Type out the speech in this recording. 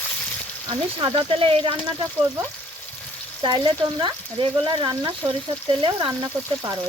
আমি সাদা তেলে এই রান্নাটা করব, চাইলে তোমরা রেগুলার রান্না সরিষার তেলেও রান্না করতে পারো।